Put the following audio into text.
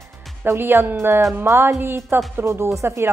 دوليا، مالي تطرد سفير.